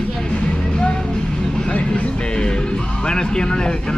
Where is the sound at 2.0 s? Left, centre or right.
Left.